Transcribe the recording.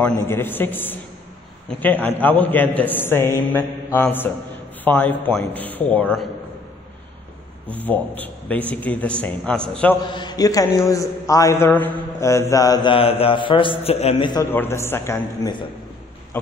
Negative 6. Okay, and I will get the same answer, 5.4 volt, basically the same answer. So you can use either the first method or the second method.